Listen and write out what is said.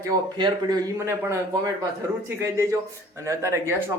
કેવો ફેર પડ્યો એ મને પણ કોમેન્ટમાં જરૂરથી કહી દેજો. અને અત્યારે ગેસનો